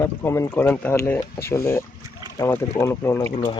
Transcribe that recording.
Comment করেন তাহলে আসলে আমাদের অনুপ্রেরণাগুলো।